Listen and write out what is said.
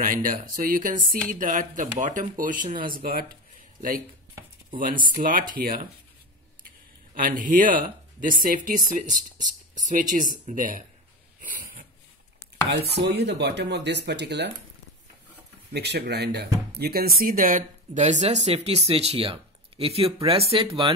Grinder. So you can see that the bottom portion has got like one slot here, and here the safety switch is there. I'll show you the bottom of this particular mixer grinder. You can see that there's a safety switch here. If you press it once,